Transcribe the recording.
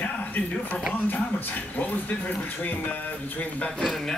Yeah, I didn't do it for a long time. What was different between back then and now?